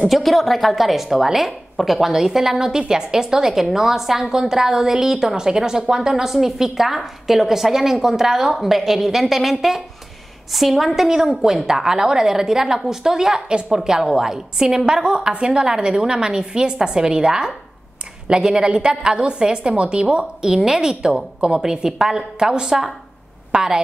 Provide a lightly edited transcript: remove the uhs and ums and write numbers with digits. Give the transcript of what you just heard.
Yo quiero recalcar esto, ¿vale? Porque cuando dicen las noticias esto de que no se ha encontrado delito, no sé qué, no sé cuánto, no significa que lo que se hayan encontrado, hombre, evidentemente, si lo han tenido en cuenta a la hora de retirar la custodia es porque algo hay. Sin embargo, haciendo alarde de una manifiesta severidad, la Generalitat aduce este motivo inédito como principal causa para